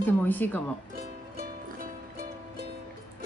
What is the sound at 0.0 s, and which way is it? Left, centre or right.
Speech, centre.